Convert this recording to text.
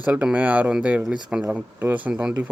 Result மே 6 வந்து release பண்ணுறாங்க. 2024.